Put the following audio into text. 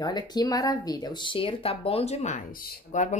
Olha que maravilha, o cheiro tá bom demais. Agora vamos